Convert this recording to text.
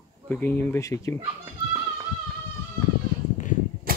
Bugün 25 Ekim.